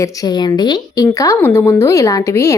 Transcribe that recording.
చేయండి. ఇంకా ముందు ముందు ఇలాంటివి.